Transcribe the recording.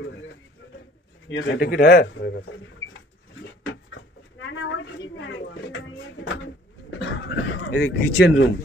Ticket है। ये kitchen room.